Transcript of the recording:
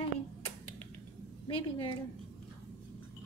Hi. Baby girl.